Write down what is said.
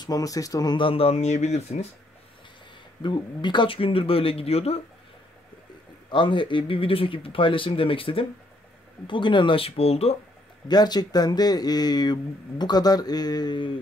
Konuşmamın ses tonundan da anlayabilirsiniz. Birkaç gündür böyle gidiyordu. Bir video çekip paylaşayım demek istedim. Bugüne nasip oldu. Gerçekten de bu kadar.